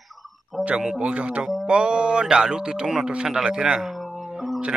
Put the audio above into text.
Tseem mus pauv zog rau pob nram lub tw roob no rau sab nrad lawm thiab na.